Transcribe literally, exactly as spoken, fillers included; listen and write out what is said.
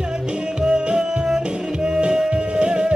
A llevarme.